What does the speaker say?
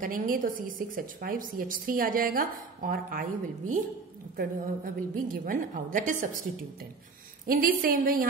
करेंगे तो C6H5CH3 आ जाएगा और I will be given out, that is substituted. In the same way.